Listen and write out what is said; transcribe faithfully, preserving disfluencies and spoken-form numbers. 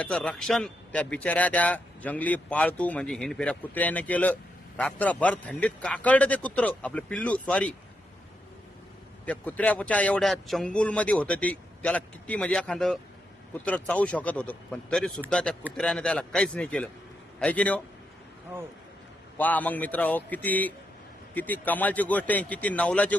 त्याचं रक्षण त्या बिचाऱ्या त्या जंगली पाळतू म्हणजे हिंडफिऱ्या कुत्र्यानं केलं. रात्रभर थंडीत काकळलं ते कुत्रं, आपलं पिल्लू सॉरी, त्या कुत्र्याच्या एवढ्या चंगुलमध्ये होतं ती, त्याला किती म्हणजे एखादं कुत्रं चावू शकत होतं, पण तरी सुद्धा त्या कुत्र्याने त्याला काहीच नाही केलं, आहे की नाही हो? हो. पहा मग मित्र हो, किती किती कमालची गोष्ट आहे, किती नवलाची.